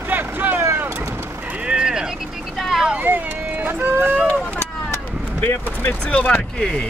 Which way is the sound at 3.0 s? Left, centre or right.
Right.